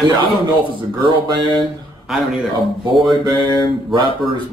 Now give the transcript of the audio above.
Yeah, I don't know if it's a girl band. I don't either. A boy band, rappers.